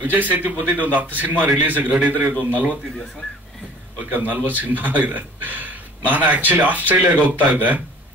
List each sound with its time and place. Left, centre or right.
0.0 s speech: right
4.1 s speech: right